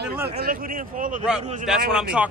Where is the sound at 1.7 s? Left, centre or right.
Centre.